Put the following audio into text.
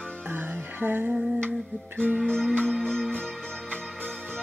I have a dream.